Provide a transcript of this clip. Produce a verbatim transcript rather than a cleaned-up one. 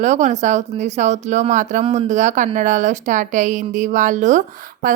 కొనసాగుతుంది. సౌత్లో మాత్రం ముందుగా కన్నడలో స్టార్ట్ అయ్యింది. వాళ్ళు.